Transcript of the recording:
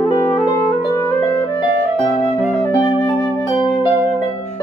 (no speech)